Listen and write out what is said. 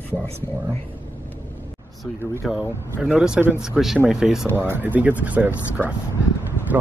Floss more. So here we go. I've noticed I've been squishing my face a lot. I think it's because I have scruff.